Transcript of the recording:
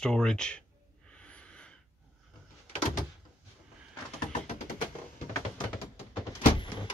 Storage.